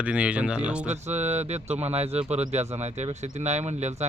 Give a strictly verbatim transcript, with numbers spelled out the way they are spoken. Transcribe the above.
पण ते नियोजन झालं असतं. उगाच देतो म्हणायचं, परत द्यायचं नाही, त्यापेक्षा ती नाही म्हणलेलं चांगलं.